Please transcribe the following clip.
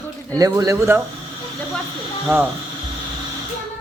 লেবু লেবু দাও। লেবু আছে? হ্যাঁ।